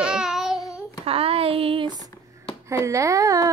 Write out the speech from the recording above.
Hi. Hello.